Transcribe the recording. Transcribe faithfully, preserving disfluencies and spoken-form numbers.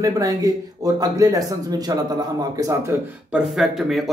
बनाएंगे और अगले लेसन में इंशाअल्लाह ताला हम आपके साथ परफेक्ट में।